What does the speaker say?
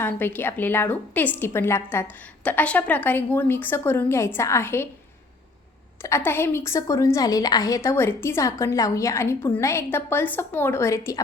छानपैकी आपले लाडू टेस्टी पण लागतात. तर अशा प्रकारे गूळ मिक्स करून घ्यायचा आहे. तर आता हे मिक्स करून झालेलं आहे. आता वरती झाकण लावूया आणि पुन्हा एकदा पल्स मोडवरती.